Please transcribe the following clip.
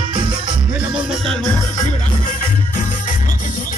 Bailamos Montalvo, sí, ¿verdad?